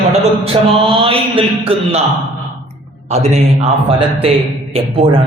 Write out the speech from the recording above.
വടവൃക്ഷമായി നിൽക്കുന്ന അതിനെ, ആ ഫലത്തെ എപ്പോഴാണ്